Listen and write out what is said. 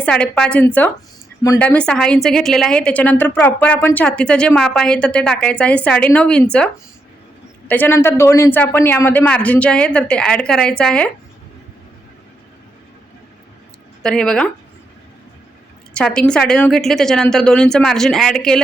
5.5 inch, Munda मी 6 inch घेतलेला आहे. त्याच्यानंतर प्रॉपर आपण छातीचं जे माप आहे तर ते टाकायचं आहे 9.5 इंच. त्याच्यानंतर 2 इंच आपण यामध्ये मार्जिन जे आहे तर ते ॲड करायचं आहे. तर हे बघा, छाती मी 9.5 घेतली, त्याच्यानंतर 2 inch margin add केलं.